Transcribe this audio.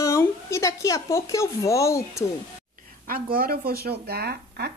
E daqui a pouco eu volto. Agora eu vou jogar a